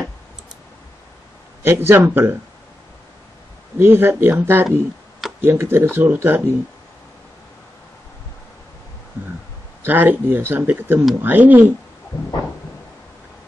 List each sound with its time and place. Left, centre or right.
1.6 s speech: right
3.7 s speech: right
9.8 s speech: right